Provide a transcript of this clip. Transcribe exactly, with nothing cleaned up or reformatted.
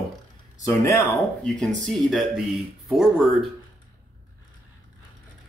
So now you can see that the forward